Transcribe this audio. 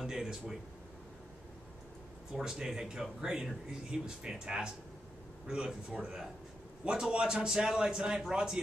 Day this week. Florida State head coach. Great interview. He was fantastic. Really looking forward to that. What to watch on satellite tonight, brought to you.